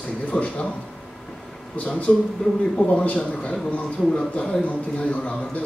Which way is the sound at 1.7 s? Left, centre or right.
Left.